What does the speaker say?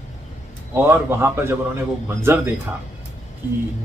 और वहां पर जब उन्होंने वो मंजर देखा कि।